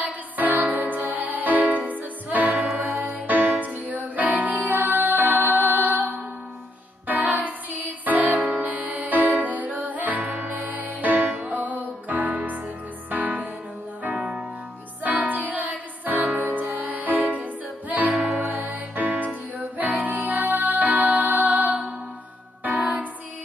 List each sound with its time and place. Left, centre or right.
0.0 s music: right
7.1 s music: right
15.0 s music: right